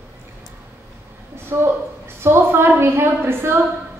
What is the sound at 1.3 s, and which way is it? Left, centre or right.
A woman's voice, right.